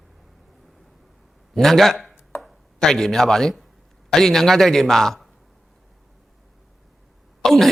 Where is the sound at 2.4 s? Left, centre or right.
Centre.